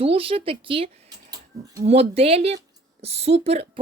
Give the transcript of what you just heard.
Дуже такі моделі супер.